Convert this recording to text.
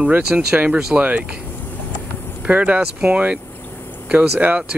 Ritchen Chambers Lake. Paradise Point goes out to